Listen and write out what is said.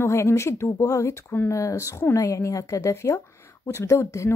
يعني ماشي تذوبوها، غير تكون سخونة يعني هكا دافيه، وتبداو تدهنوا.